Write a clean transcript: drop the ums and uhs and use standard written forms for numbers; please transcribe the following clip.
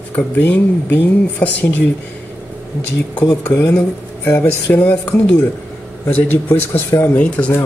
Fica bem, bem facinho de ir colocando. Ela vai esfriando, ela vai ficando dura. Mas aí depois com as ferramentas, né?